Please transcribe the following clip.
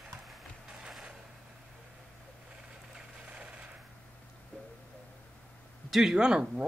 Dude, you're on a roll.